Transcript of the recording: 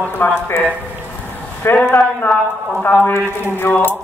しまして、盛大なお田植え神事を。